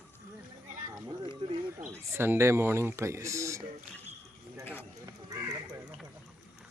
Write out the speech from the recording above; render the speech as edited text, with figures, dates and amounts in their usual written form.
Sunday morning players.